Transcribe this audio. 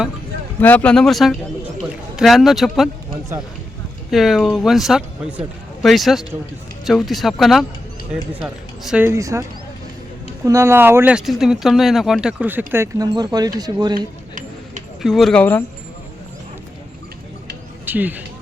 भाई, आपला नंबर सांग. 9356 59 59 65 64 34. 34. आपका नाम? सय्यद निसार. सय्यद इसार. कुणाला आवडले असतील तर मित्रांनो, यांना कॉन्टॅक्ट करू शकता. एक नंबर क्वालिटीचे गोरे आहेत, प्युअर गावरान. ठीक आहे.